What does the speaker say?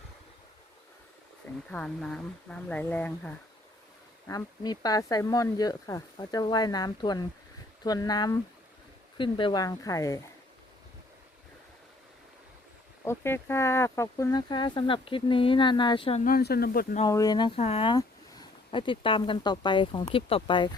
เสียงธารน้ำน้ำไหลแรงค่ะ น้ำมีปลาไซมอนเยอะค่ะ เขาจะว่ายน้ำทวนน้ำ ขึ้นไปวางไข่ โอเคค่ะ ขอบคุณนะคะสำหรับคลิปนี้นานาชอนนชนบทนอร์เวย์นะคะ ไว้ติดตามกันต่อไปของคลิปต่อไปค่ะ